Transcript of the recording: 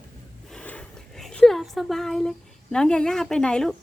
หลับสบายเลย น้องยาย่าไปไหนลูก